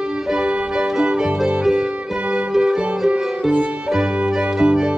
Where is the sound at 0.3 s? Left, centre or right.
Centre.